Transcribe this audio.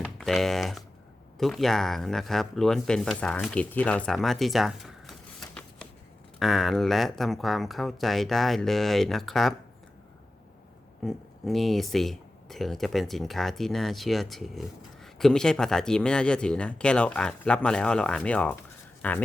แต่ ทุกอย่างนะครับล้วนเป็นภาษาอังกฤษที่เราสามารถที่จะ อ่านและทำความเข้าใจได้เลยนะครับ นี่สิถึงจะเป็นสินค้าที่น่าเชื่อถือ คือไม่ใช่ภาษาจีนไม่น่าเชื่อถือนะ แค่เราอ่านรับมาแล้วเราอ่านไม่ออก